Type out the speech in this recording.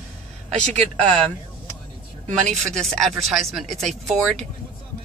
I should get money for this advertisement. It's a Ford.